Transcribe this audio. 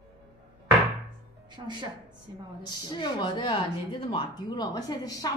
上市，先把我的吃我的，人家都马丢了，我现在啥。